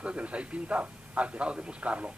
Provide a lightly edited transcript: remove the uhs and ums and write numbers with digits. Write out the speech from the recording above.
Lo tienes ahí pintado. Has dejado de buscarlo.